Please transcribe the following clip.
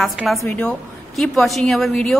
Last class video. Keep watching our video.